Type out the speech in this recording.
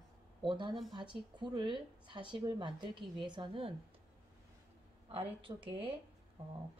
원하는 바지 구를 40을 만들기 위해서는 아래쪽에